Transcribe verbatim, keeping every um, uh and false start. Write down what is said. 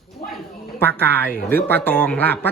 ปลากายหรือปลาตองลาบปลา